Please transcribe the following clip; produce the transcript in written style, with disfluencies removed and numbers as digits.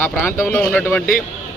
ఆ ప్రాంతంలో ఉన్నటువంటి